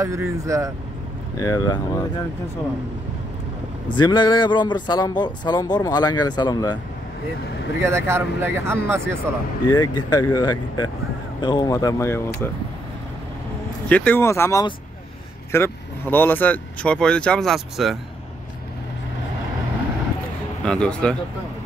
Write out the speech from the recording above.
Yuringizlar. Rahmat. Zemlyalarga biron bir salom bor, salom bormi? Alangali salomlar. Brigada Karimovlarga hammasiga salom. Ye, gap yo'q aka. Omad hammaga bo'lmasa. Ketdik bo'lmasa hammamiz kirib, xudo xohlasa choy poyda ichamiz nasib qilsa. Mana do'stlar.